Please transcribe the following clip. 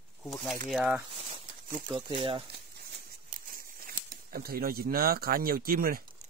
Khu vực này thì lúc trước thì em thấy nó dính khá nhiều chim rồi này.